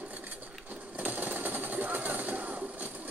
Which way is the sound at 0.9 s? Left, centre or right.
Right.